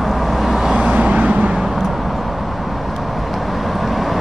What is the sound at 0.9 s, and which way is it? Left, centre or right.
Vehicle, right.